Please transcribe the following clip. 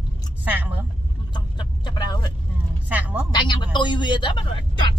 សាកមើល ចង់ចាប់ដើម សាកមើល តែញ៉ាំកតុយវាទៅបានចាត់។